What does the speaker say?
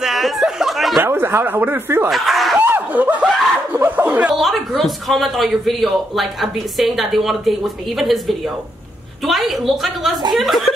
Ass. That was how. What did it feel like? A lot of girls comment on your video, like, I be saying that they want to date with me, even his video. Do I look like a lesbian?